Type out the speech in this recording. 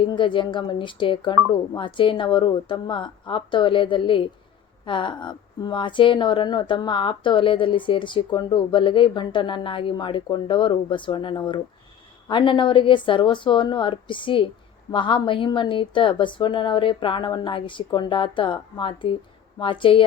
ಲಿಂಗ ಜಂಗಮ ನಿಷ್ಠೆ ಕಂಡು ಮಾಚಯ್ಯನವರನ್ನು ತಮ್ಮ ಆಪ್ತ ವಲಯದಲ್ಲಿ ಸೇರಿಸಿಕೊಂಡು ಬಲಗೈ ಭಂಟನನ್ನಾಗಿ ಮಾಡಿಕೊಂಡವರು ಬಸವಣ್ಣನವರು. ಅಣ್ಣನವರಿಗೆ ಸರ್ವಸ್ವವನ್ನು ಅರ್ಪಿಸಿ ಮಹಾಮಹಿಮಾನ್ವಿತ ಬಸವಣ್ಣನವರೇ ಪ್ರಾಣವನ್ನಾಗಿಸಿಕೊಂಡಾತ ಮಾಚಯ್ಯ.